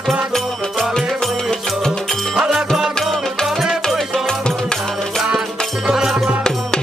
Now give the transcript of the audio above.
কদম তলে বইসো, ভালা কদম তলে বইসো।